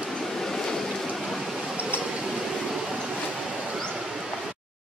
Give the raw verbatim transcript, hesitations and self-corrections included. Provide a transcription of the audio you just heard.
(no speech)